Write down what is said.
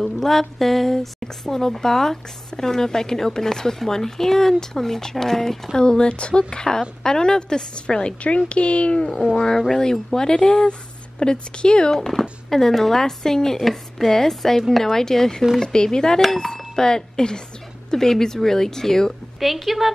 Love this. Next little box. I don't know if I can open this with one hand. Let me try. A little cup. I don't know if this is for like drinking or really what it is, but it's cute. And then the last thing is this. I have no idea whose baby that is, but it is, the baby's really cute. Thank you,